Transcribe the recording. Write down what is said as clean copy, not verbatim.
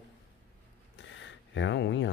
É a unha.